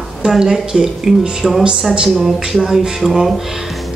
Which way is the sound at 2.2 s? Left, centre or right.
Centre.